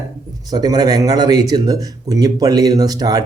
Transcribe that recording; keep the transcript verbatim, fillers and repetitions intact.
സത്യം പറഞ്ഞാൽ വെങ്ങള റീച്ചിൽ നിന്ന് കുഞ്ഞിപ്പള്ളിയിൽ നിന്ന് സ്റ്റാർട്ട്.